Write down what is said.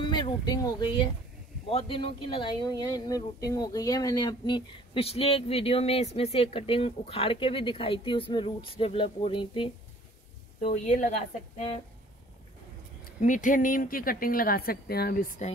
में रूटिंग हो गई है, बहुत दिनों की लगाई हुई है, इनमें रूटिंग हो गई है। मैंने अपनी पिछले एक वीडियो में इसमें से एक कटिंग उखाड़ के भी दिखाई थी, उसमें रूट्स डेवलप हो रही थी। तो ये लगा सकते हैं, मीठे नीम की कटिंग लगा सकते हैं आप इस टाइम।